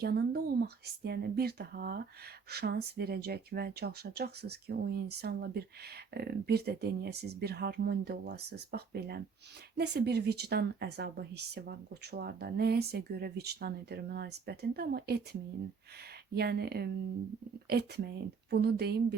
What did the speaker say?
Yanında olmaq istəyənə bir daha şans verəcək və çalışacaqsınız ki, o insanla bir də denəyəsiniz, bir harmoniyada olasınız. Bax belə. Nəsə bir vicdan əzabı hissi var qoçlarda. Nəyəsə görə vicdan edir münasibətində, amma etməyin. Yəni etməyin. Bunu deyim.